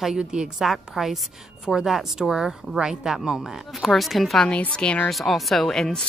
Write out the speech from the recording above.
Tell you the exact price for that store right that moment. Of course, can find these scanners also in